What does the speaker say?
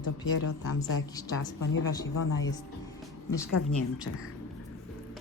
Dopiero tam za jakiś czas, ponieważ Iwona mieszka w Niemczech.